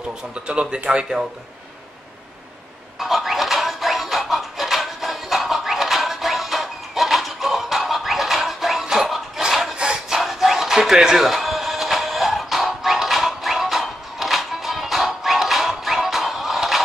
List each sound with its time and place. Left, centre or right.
0.3 s speech: right
3.0 s music: centre
9.8 s music: centre
10.1 s music: centre